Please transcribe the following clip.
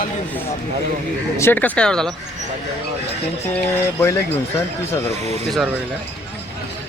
शेट, कसं काय व्यवहार झाला? त्यांचे बैल घेऊन सर 30,000 रुपये. 30,000 रुपये गेले.